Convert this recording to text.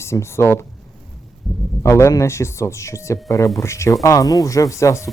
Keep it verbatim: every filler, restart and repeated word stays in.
сімсот. Але не шістсот, щось я переборщив. А, ну вже вся.